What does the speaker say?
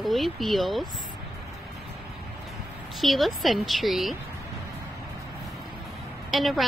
Alloy wheels, keyless entry, and around.